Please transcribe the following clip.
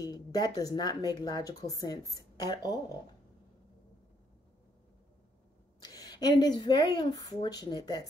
That does not make logical sense at all. And it is very unfortunate that